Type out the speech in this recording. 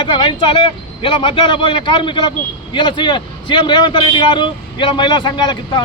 వహించాలి. ఇలా మధ్యాహ్న భోజన కార్మికులకు ఇలా సీఎం రేవంత్ రెడ్డి గారు ఇలా మహిళా సంఘాలకు.